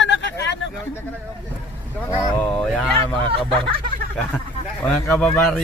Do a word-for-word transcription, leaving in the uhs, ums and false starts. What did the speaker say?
Nakakaano. Oh, yan mga kabar mga kababaryo.